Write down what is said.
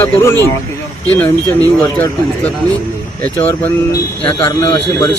करूनही ते नेहमीच्या नेहमी वरच्यावरती उचलत नाही. याच्यावर पण या कारणं असे बरेचसे.